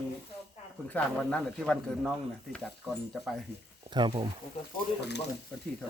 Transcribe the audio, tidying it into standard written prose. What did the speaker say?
เพิ่งสร้างวันนั้นแหละที่วันเกิดน้องนะที่จัดก่อนจะไป ครับผม วันที่เท่า